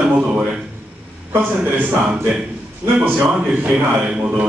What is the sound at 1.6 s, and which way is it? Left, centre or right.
Speech, right.